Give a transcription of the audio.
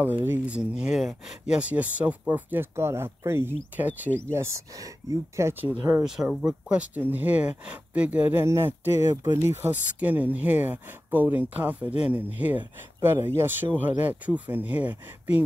Qualities in here. Yes, yes, self-worth. Yes, God, I pray he catch it. Yes, you catch it. Hers, her request in here. Bigger than that there, beneath her skin and hair. Bold and confident in here. Better, yes, show her that truth in here. Being